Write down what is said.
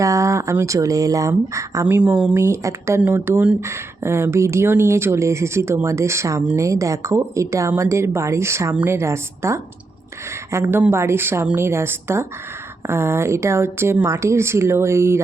আমি চলে এলাম। আমি মৌমি একটা নতুন ভিডিও নিয়ে চলে এসেছি তোমাদের সামনে। দেখো, এটা আমাদের বাড়ির সামনের রাস্তা, একদম বাড়ির সামনেই রাস্তা। এটা হচ্ছে মাটির ছিল এই।